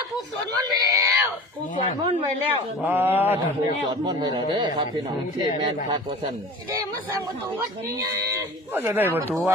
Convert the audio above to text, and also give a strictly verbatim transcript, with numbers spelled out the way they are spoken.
ผู้สวดมนต์ไปแล้ว กูสวดมนต์ไว้แล้ว ว้า ผู้สวดมนต์ไว้แล้วเด้อครับพี่น้องที่แม่นคักว่าซั่น ได้มาสร้างประตูวัดนี่ไง ก็จะได้ประตู